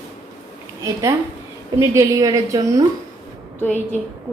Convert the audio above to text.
এটা এমনি ডেলিভারির জন্য। তো এই যে।